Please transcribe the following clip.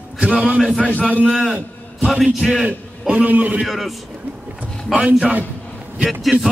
Kınama mesajlarını tabii ki olumlu buluyoruz. Ancak yetki